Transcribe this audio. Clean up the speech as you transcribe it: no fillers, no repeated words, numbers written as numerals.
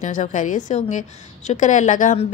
सब खैरियत से होंगे। शुक्र है अल्लाह का, हम।